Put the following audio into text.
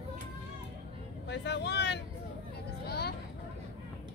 Place that one.